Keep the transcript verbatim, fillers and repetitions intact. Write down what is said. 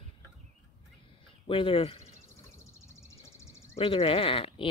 Where they're, where they're at, you